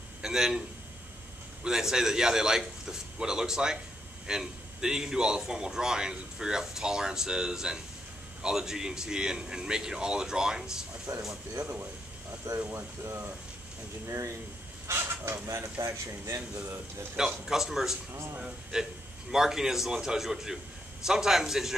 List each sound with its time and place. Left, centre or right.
0.2 s a man's voice: centre
12.6 s speech: right
14.0 s speech: right
15.0 s speech: right
15.4 s speech: right
17.5 s a man's voice: centre